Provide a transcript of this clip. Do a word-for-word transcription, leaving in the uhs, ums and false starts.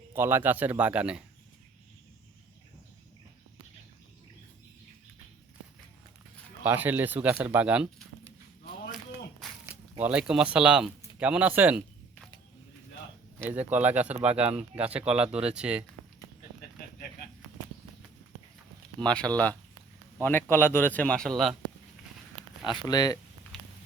কলা গাছের বাগানে। পাশে লেচু গাছের বাগান। ওয়ালাইকুম আসসালাম, কেমন আছেন? এই যে কলা গাছের বাগান, গাছে কলা ধরেছে মাশাল্লাহ, অনেক কলা ধরেছে মাশাল্লাহ। আসলে।